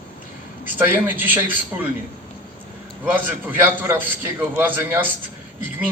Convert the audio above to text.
Stajemy dzisiaj wspólnie. Władze powiatu rawskiego, władze miast i gmin.